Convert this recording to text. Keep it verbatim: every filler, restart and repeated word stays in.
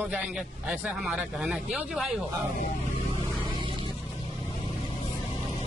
हो जाएंगे, ऐसा हमारा कहना है। क्यों जी भाई हो?